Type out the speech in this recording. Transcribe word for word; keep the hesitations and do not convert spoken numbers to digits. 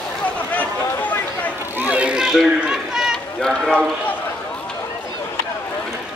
vierhonderdeenenzeventig, Jan Kraus.